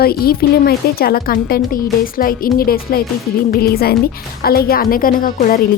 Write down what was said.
ఈ ఫిలిం అయితే చాలా కంటెంట్ ఈ డేస్లో, ఇన్ని డేస్లో అయితే ఈ ఫిలిం రిలీజ్ అయింది. అలాగే అనగనగా కూడా రిలీజ్.